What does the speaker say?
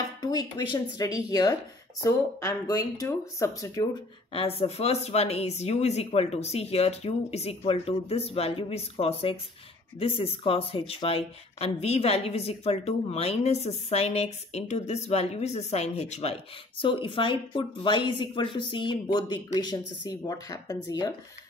Have two equations ready here. So I'm going to substitute, as the first one is u is equal to, see here u is equal to, this value is cos x, this is cos hy, and v value is equal to minus sin x into this value is sin hy. So if I put y is equal to c in both the equations, see what happens here.